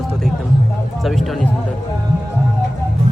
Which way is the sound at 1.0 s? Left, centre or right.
Centre.